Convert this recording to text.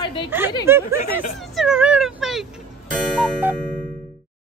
Are they kidding? Look at this. It's really fake.